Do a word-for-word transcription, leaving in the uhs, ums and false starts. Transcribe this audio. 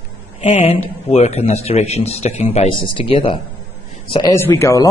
And work in this direction, sticking bases together. So as we go along,